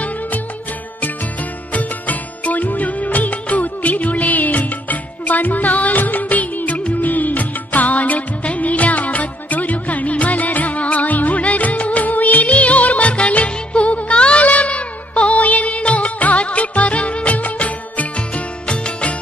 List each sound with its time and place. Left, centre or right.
1.7 s music of bollywood: left